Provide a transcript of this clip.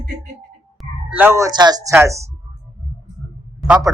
લાવો છાસ, છાસ, પાપડ.